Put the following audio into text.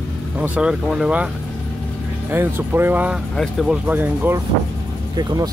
Vamos a ver cómo le va en su prueba a este Volkswagen Golf que conoce.